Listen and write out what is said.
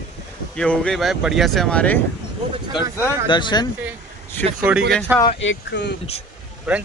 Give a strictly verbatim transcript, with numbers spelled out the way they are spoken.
ये हो गई भाई बढ़िया से हमारे दर्शन दर्शन शिवखोड़ी के। अच्छा एक। ब्रंच।